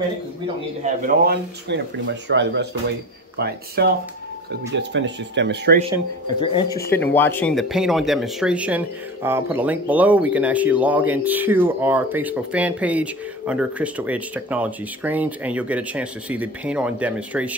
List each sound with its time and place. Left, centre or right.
1.0 s speech: right
6.2 s speech: centre
6.9 s speech: centre